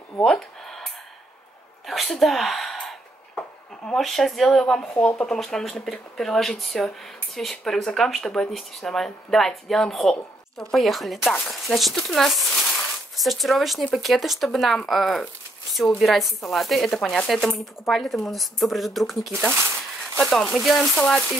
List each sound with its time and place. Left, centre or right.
0.2 s speech: centre
1.9 s speech: centre
12.6 s a sound: centre
13.1 s speech: centre
19.3 s speech: centre
20.9 s speech: centre